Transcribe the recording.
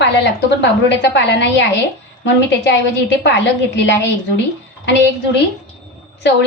पाला लागतो, पण बाबुर्ड्याचा पाला नाही आहे म्हणून मी त्याच्याऐवजी इथे पालक घेतलेला आहे एक जुडी आणि एक जुडी चवळी.